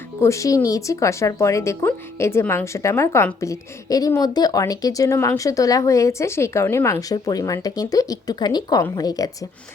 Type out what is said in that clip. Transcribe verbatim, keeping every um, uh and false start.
কষিয়ে নিয়েছি। কষার পরে দেখুন এই যে মাংসটা আমার কমপ্লিট। এরই মধ্যে অনেকের জন্য মাংস তোলা হয়েছে, সেই কারণে মাংসের পরিমাণটা কিন্তু একটুখানি কম হয়ে গেছে।